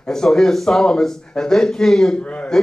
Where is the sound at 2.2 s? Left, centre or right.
Left.